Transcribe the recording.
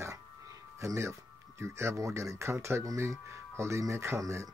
And if you ever want to get in contact with me or leave me a comment,